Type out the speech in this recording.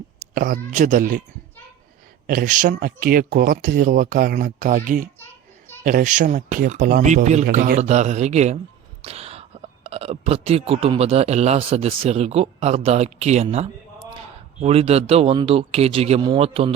ರಾಜ್ಯದಲ್ಲಿ ರೇಷನ್ ಅಕ್ಕಿಯ ಕೊರತೆ ಇರುವ ಕಾರಣಕ್ಕಾಗಿ ರೇಷನ್ ಅಕ್ಕಿಯ BPL ಫಲಾನುಭವಿಗಳಿಗೆ ಕಾರ್ಡ್ದಾರರಿಗೆ ಪ್ರತಿ ಕುಟುಂಬದ ಎಲ್ಲ ಸದಸ್ಯರಿಗೂ ಅರ್ಧ ಅಕ್ಕಿಯನ್ನು, ಉಳಿದದ್ದು 1 ಕೆಜಿಗೆ 31.